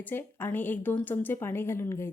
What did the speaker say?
आणि 1-2 चमचे पाणी घालून घ्यायचे.